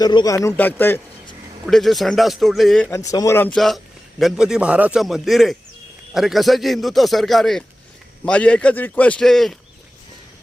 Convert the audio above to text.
तर लोक आणून टाकताय. कुठे ते संडास तोडले आणि समोर आमचा गणपती महाराजचं मंदिर आहे. अरे, कशाची हिंदुत्व सरकार आहे? माझी एकच रिक्वेस्ट आहे.